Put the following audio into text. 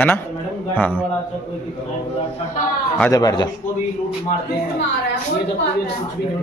है ना? हाँ, आजा, बैठ जा। उसको भी लूट मारते हैं। ये तो कुछ भी नहीं।